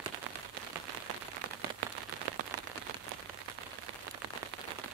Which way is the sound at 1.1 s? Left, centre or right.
Right.